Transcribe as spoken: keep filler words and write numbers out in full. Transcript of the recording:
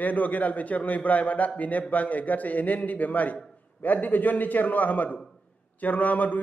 Ɗeɗo geɗal ɓe Ceerno Ibrahima ɗaɓɓi nebban e gate e nendi ɓe mari, ɓe addi ɓe jonni Ceerno Ahmadou. Ceerno Ahmadou.